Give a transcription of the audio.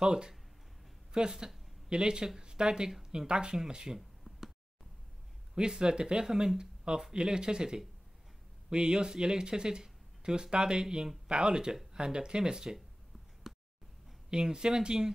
Volt, first electrostatic induction machine. With the development of electricity, we use electricity to study in biology and chemistry. In 17